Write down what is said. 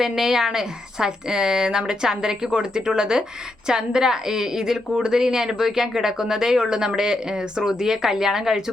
തന്നെയാണ് നമ്മുടെ ചന്ദ്രയ്ക്ക് കൊടുത്തിട്ടുള്ളത്. ചന്ദ്ര ഇതിൽ കൂടുതൽ ഇനി അനുഭവിക്കാൻ കിടക്കുന്നതേ ഉള്ളൂ. നമ്മുടെ ശ്രുതിയെ കല്യാണം കഴിച്ചു.